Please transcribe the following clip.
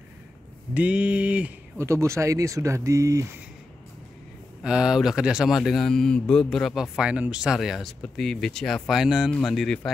Di Otobursa ini sudah udah kerjasama dengan beberapa finance besar ya, seperti BCA Finance, Mandiri